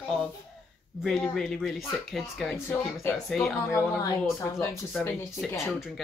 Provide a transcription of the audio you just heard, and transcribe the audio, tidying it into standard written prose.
Of really, really, really sick kids going through chemotherapy, and we were on a ward with lots of very sick children.